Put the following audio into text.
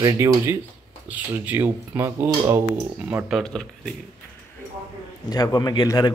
Ready ହେଉଛି ସୁଜି ଉପମାକୁ ଆଉ ମଟର ତରକାରୀ, ଯାହାକୁ ଆମେ ଗେହ୍ଲାରେ।